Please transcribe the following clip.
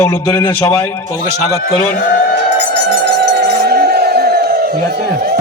উলুধ্বনি দেন সবাই, প্রভুকে স্বাগত করুন। ঠিক আছে।